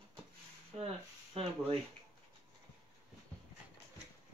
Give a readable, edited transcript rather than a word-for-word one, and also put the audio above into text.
Oh boy.